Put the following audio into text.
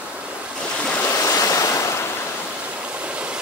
(no speech)